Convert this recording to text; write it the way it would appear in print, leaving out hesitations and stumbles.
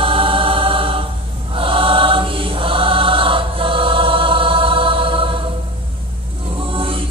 Ang ihatag.